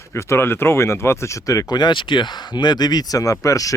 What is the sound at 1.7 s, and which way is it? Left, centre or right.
Speech, left.